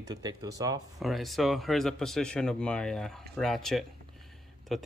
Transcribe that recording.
To take those off. Alright, so here's the position of my ratchet. To